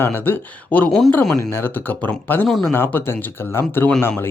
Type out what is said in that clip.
ஆனது ஒரு 1.5 மணி நேரத்துக்கு அப்புறம் 11:45க்கெல்லாம் திருவண்ணாமலை.